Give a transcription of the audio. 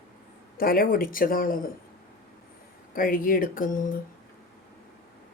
തല പൊടിച്ചതാണത് കഴുകിയെടുക്കുന്നത്.